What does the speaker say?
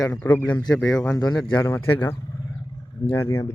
Problem છે ભાઈ, વાંધો નથી, ઝાડમાં થઈ ગયા. જ્યાં.